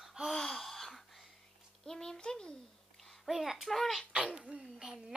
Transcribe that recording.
Oh, yummy, yummy, yummy. Wait a minute, tomorrow night. And.